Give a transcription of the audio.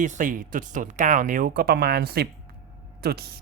4.09 นิ้วก็ประมาณ 10.